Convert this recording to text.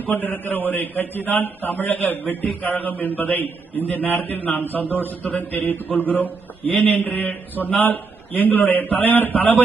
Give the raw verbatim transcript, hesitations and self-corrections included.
கொண்டிருக்கிற ஒரு கட்சி தான் தமிழக வெற்றி கழகம் என்பதை இந்த நேரத்தில் நான் சந்தோஷத்துடன் தெரிவித்துக் கொள்கிறோம். ஏன் என்று சொன்னால், எங்களுடைய தலைவர் தளபதி.